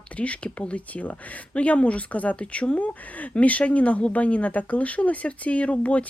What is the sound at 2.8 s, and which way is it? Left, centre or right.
Speech, left.